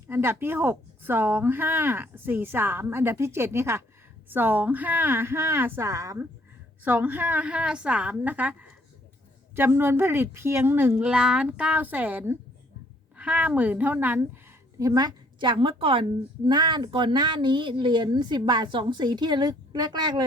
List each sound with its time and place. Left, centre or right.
0.1 s speech: right
6.8 s speech: right
9.6 s a woman's voice: right
11.0 s speech: centre
14.8 s speech: right
16.5 s speech: right